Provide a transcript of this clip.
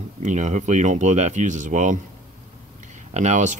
You know, hopefully you don't blow that fuse as well. And now as